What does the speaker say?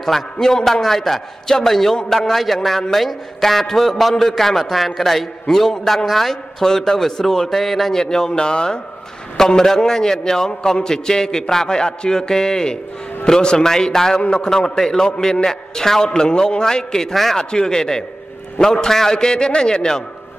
ខ្លះញោមដឹងហើយតាចុះបើញោមដឹងហើយយ៉ាងណាមិញការធ្វើបុណ្យឬកម្មដ្ឋានក្តីញោមដឹងហើយធ្វើទៅវាស្រួលទេណាញាតិញោមណាកុំរឹងណាញាតិញោមកុំជជែកគេប្រាប់ឲ្យអត់ជឿគេព្រោះសម័យដើមនៅក្នុងប្រទេសលោកមានអ្នកឆោតល្ងងហើយគេថាអត់ជឿគេទេនៅថាឲ្យគេទៀតណាញាតិញោម។